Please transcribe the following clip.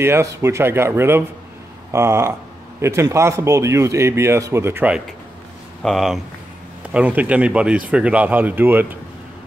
ABS, which I got rid of. It's impossible to use ABS with a trike. I don't think anybody's figured out how to do it.